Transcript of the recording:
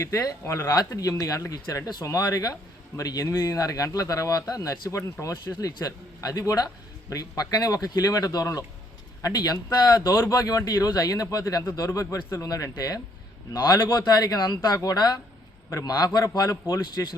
అయితే వాళ్ళు రాత్రి 8 గంటలకు ఇచ్చారంటే సుమారుగా మరి 8:30 గంటల తర్వాత నర్సీపట్నం టౌన్ స్టేషన్లో ఇచ్చారు. అది కూడా మరి పక్కనే 1 కిలోమీటర్ దూరంలో. అంటే ఎంత దౌర్భాగ్యం అంటే ఈరోజు అయ్యన్న పాత్రుడు ఎంత దౌర్భాగ్య పరిస్థితులు ఉన్నాడంటే 4వ తారీఖున అంతా కూడా మరి మాకవరపాలెం పోలీస్ స్టేషన్.